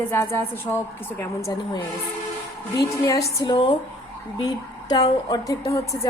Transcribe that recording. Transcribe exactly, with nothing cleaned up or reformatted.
যা যা আছে সব কিছু কেমন জানি হয়ে গেছে। বিট নিয়ে আসছিল, বিটটাও অর্ধেকটা হচ্ছে যে।